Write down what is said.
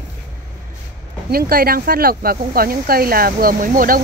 Những cây đang phát lộc và cũng có những cây là vừa mới mùa đông.